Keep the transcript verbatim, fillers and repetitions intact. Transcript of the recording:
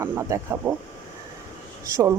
রান্না দেখাবো। শোল।